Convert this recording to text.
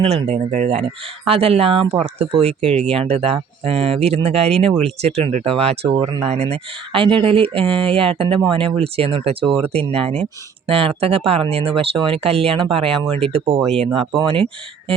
ഉണ്ടായിരുന്നു കഴുകാൻ. അതെല്ലാം പുറത്ത് പോയി കഴുകിയാണ്ട് ഇതാ വിരുന്നുകാരീനെ വിളിച്ചിട്ടുണ്ട് കേട്ടോ, വാ ചോറുണ്ണാനെന്ന്. അതിന്റെ ഇടയിൽ ഏട്ടന്റെ മോനെ വിളിച്ചിരുന്നു കേട്ടോ ചോറ് തിന്നാൻ. നേരത്തെ ഒക്കെ പറഞ്ഞിരുന്നു, പക്ഷെ ഓന് കല്യാണം പറയാൻ വേണ്ടിയിട്ട് പോയിരുന്നു. അപ്പോൾ ഓന്.